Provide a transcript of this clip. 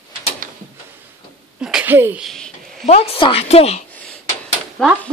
Okay. Bak sahte. Bak.